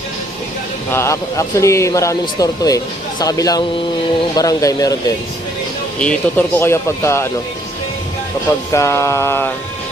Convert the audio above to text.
Actually, maraming store to eh. Sa kabilang barangay meron din. Itutur ko kayo pagka ano, kapag ka.